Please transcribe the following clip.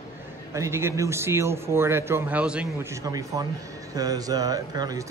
I need to get a new seal for that drum housing, which is going to be fun because apparently it's